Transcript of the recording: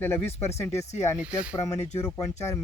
आपल्याला 20% SC आणि त्याचप्रमाणे 0.4.